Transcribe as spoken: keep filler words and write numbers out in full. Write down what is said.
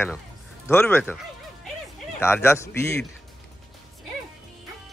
কেন ধরবে তো, তার যা স্পিড।